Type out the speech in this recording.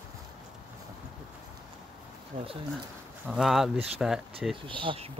Well, I that respect, it's